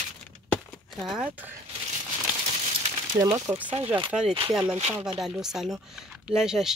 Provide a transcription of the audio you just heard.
4. Je les montre comme ça, je vais faire les tri en même temps, on va d'aller au salon. Là, j'ai acheté.